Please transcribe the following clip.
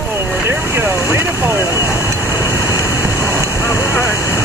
Forward. Here we go. Lean it forward. All right.